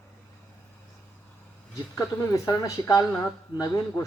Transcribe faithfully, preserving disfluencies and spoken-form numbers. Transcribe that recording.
जितकं तुम्ही विसरणं शिकाल ना, नवीन गोष्ट.